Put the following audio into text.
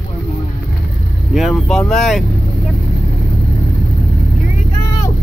You having fun, May? Yep. Here you go.